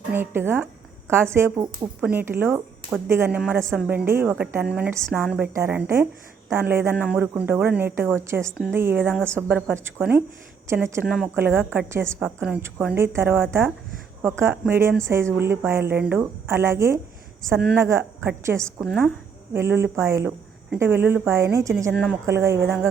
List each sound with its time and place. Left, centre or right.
0.1 s a woman's voice: centre